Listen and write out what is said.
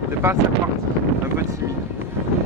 C'est pas assez reparti, un peu timide.